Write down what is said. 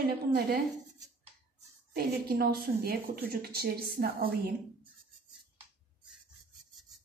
Şöyle bunları belirgin olsun diye kutucuk içerisine alayım.